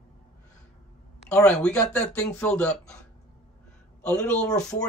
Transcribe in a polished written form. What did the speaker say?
All right, we got that thing filled up. A little over 4